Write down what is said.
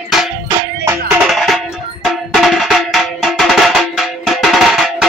(no speech)